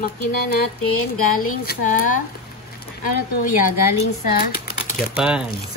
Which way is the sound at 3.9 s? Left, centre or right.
Left.